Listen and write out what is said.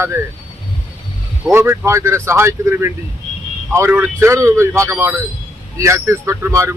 Covid ബാധിതരെ സഹായിക്കുന്നതിന് വേണ്ടി അവരോട് ചേർന്ന് നിന്ന വിഭാഗമാണ് ഈ ഹെൽത്ത് ഇൻസ്പെക്ടർമാരും.